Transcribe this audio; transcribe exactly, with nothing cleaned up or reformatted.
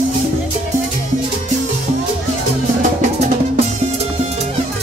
(no speech)